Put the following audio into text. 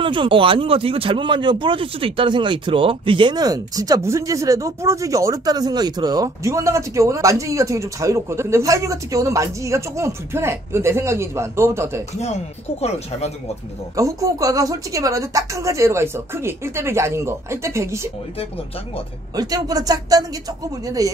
좀 아닌 것 같아. 이거 잘못 만지면 부러질 수도 있다는 생각이 들어. 근데 얘는 진짜 무슨 짓을 해도 부러지기 어렵다는 생각이 들어요. 뉴건담 같은 경우는 만지기가 되게 좀 자유롭거든. 근데 화이뉴 같은 경우는 만지기가 조금은 불편해. 이건 내 생각이지만 너부터 어때? 그냥 후쿠오카를 잘 만든 것 같은데 너. 그러니까 후쿠오카가 솔직히 말하면 딱 한 가지 에러가 있어. 크기 1대 100이 아닌 거. 1대 120? 1대 100보다는 작은 것 같아. 1대 100보다 작다는 게 조금 문제인데.